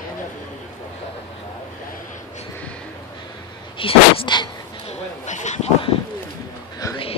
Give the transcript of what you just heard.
He's in this tent. I found him. Okay.